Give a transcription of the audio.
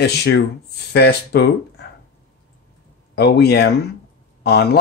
Issue Fastboot OEM online.